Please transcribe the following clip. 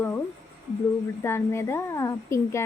Blue దాని మీద pink.